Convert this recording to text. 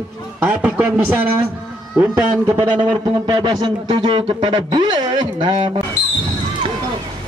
Apikon di sana, umpan kepada nomor punggung 14 yang 7 kepada Bule. Namun.